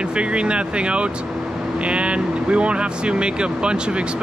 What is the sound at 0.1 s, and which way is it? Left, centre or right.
Speech, right.